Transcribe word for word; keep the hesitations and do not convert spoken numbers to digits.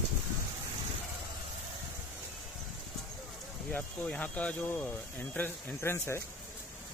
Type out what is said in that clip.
अभी आपको यहाँ का जो एंट्रेंस एंट्रेंस है।